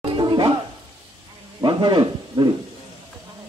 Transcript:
Once again, ready.